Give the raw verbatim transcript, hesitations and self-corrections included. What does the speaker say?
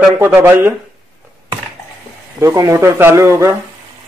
Button को दबाइए, देखो मोटर चालू होगा।